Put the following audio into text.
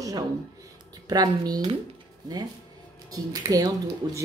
Que para mim, né, que entendo o